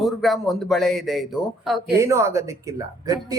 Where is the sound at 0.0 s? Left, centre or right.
Centre.